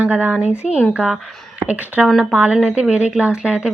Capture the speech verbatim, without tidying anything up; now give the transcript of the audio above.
కదా అనేసి ఇంకా ఎక్స్ట్రా ఉన్న పాలను అయితే వేరే గ్లాస్లో అయితే.